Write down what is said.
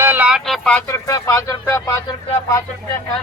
लाट है, 5 रुपया, 5 रुपया, 5 रुपया, 5 रुपया।